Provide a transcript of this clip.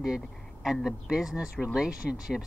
And the business relationships.